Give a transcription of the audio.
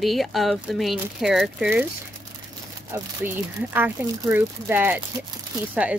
Of the main characters of the acting group that Kisa is